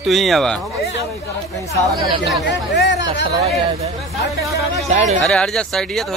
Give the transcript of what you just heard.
तू ही आवा। अरे हट जा, साइड।